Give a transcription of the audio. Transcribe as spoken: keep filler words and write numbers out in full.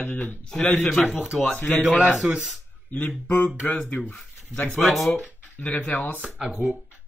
Celui-là, il fait mal. Compliqué pour toi. T'es dans la Celui-là, il fait mal. Sauce. Il est beau gosse de ouf. Jack Pote. Sparrow, une référence. Ah gros.